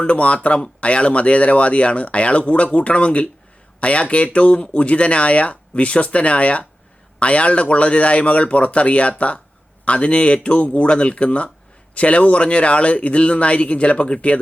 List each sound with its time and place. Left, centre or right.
0.0 s speech: left